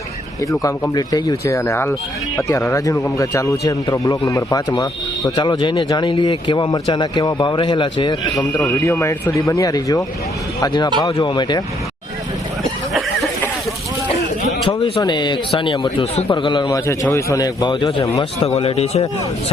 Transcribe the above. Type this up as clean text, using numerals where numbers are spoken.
એટલું કામ કમ્પ્લીટ થઈ ગયું છે અને હાલ અત્યારે હરાજીનું કામકાજ ચાલુ છે મિત્રો, બ્લોક નંબર 5માં. તો ચાલો જઈને જાણી લઈએ કેવા મરચાના કેવા ભાવ રહેલા છે. તો મિત્રો, વિડીયોમાં એન્ડ સુધી બન્યા રહીજો આજના ભાવ જોવા માટે. 2601 સાનિયા મરચું સુપર કલરમાં છે, 2601 ભાવ થયો છે. મસ્ત ક્વોલિટી છે.